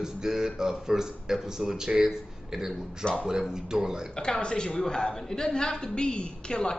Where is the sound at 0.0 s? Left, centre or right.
Centre.